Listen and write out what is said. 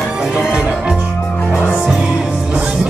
But don't do that much.